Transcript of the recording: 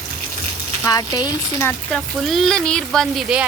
ಆ ಟೈಲ್ಸಿನ ಹತ್ರ ಫುಲ್ ನೀರು ಬಂದಿದೆ.